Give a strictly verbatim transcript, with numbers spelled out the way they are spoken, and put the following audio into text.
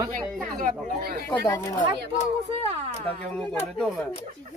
Có đâu mà. Tao kêu mua của nó tôi mà.